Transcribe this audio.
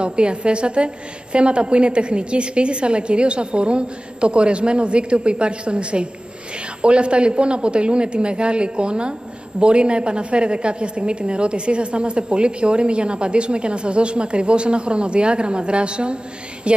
Τα οποία θέσατε, θέματα που είναι τεχνικής φύσης, αλλά κυρίως αφορούν το κορεσμένο δίκτυο που υπάρχει στο νησί. Όλα αυτά λοιπόν αποτελούν τη μεγάλη εικόνα. Μπορεί να επαναφέρετε κάποια στιγμή την ερώτησή σας, θα είμαστε πολύ πιο ώριμοι για να απαντήσουμε και να σας δώσουμε ακριβώς ένα χρονοδιάγραμμα δράσεων. Για